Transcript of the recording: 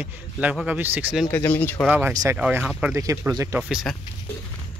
लगभग अभी 6 लेन का ज़मीन छोड़ा हुआ है इस साइड। और यहाँ पर देखिए प्रोजेक्ट ऑफिस है।